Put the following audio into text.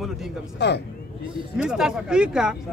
Mr. Speaker.